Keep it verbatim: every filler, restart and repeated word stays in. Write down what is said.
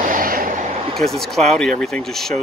Because it's cloudy, everything just shows.